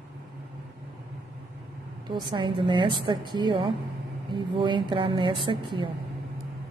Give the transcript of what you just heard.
Tô saindo nesta aqui, ó, e vou entrar nessa aqui, ó.